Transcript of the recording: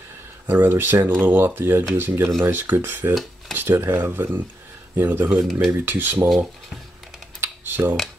I'd rather sand a little off the edges and get a nice good fit instead of having, you know, the hood maybe too small. So.